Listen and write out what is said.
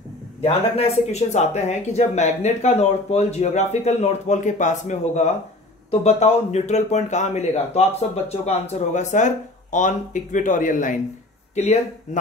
ध्यान रखना, ऐसे क्वेश्चंस आते हैं कि जब मैग्नेट का north pole geographical north pole के पास में होगा तो बताओ न्यूट्रल पॉइंट कहां मिलेगा। तो आप सब बच्चों का आंसर होगा sir on equatorial line. Clear?